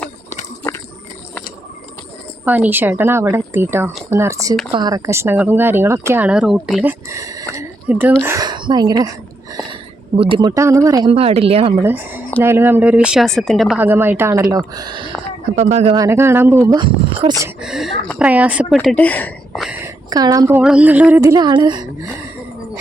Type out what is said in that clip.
അപ്പോൾ അനീഷേട്ടൻ അവിടെ എത്തിയിട്ടോ. നിറച്ച് പാറക്കഷ്ണങ്ങളും കാര്യങ്ങളൊക്കെയാണ് റൂട്ടിൽ. ഇത് ഭയങ്കര ബുദ്ധിമുട്ടാണെന്ന് പറയാൻ പാടില്ല. നമ്മൾ എന്തായാലും നമ്മുടെ ഒരു വിശ്വാസത്തിന്റെ ഭാഗമായിട്ടാണല്ലോ. അപ്പം ഭഗവാനെ കാണാൻ പോകുമ്പോൾ കുറച്ച് പ്രയാസപ്പെട്ടിട്ട് കാണാൻ പോകണം എന്നുള്ളൊരിതിലാണ്.